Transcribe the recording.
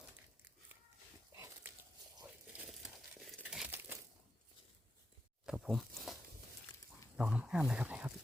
ครับผม ดอกงามๆเลยครับนี่ครับ